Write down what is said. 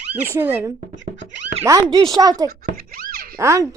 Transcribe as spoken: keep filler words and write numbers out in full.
Düşürelim. Lan düş artık. Lan.